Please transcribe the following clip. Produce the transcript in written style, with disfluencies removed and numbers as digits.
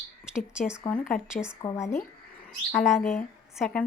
Stick చేసుకొని cut చేసుకోవాలి. అలాగే సెకండ్.